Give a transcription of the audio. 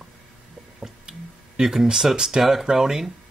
You can set up static routing.